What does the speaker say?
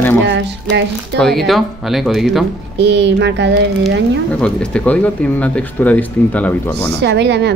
Tenemos codiguito, ¿vale? Codiguito. Y marcadores de daño. Este código tiene una textura distinta a la habitual. Bueno. A ver, dame a